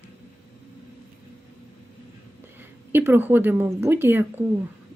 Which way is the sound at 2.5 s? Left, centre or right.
Centre.